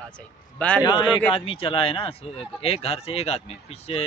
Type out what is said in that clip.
सही। बाहर एक आदमी चला है ना, एक घर से एक आदमी पीछे।